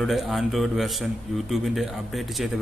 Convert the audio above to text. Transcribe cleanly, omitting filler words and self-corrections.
Android version യൂട്യൂബിന്റെ update ചെയ്ത.